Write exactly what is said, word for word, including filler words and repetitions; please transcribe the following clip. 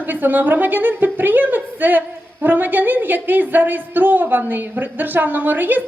Написано, громадянин-підприємець – це громадянин, який зареєстрований в державному реєстрі.